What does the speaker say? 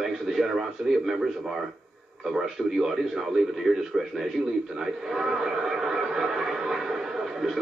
Thanks to the generosity of members of our studio audience, and I'll leave it to your discretion as you leave tonight. I'm just